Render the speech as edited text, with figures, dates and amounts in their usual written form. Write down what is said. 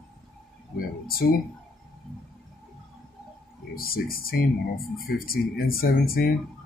We have a 2. We have 16, 1 from 15 and 17.